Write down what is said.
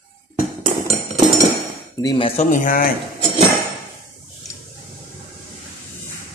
Đi mã số 12.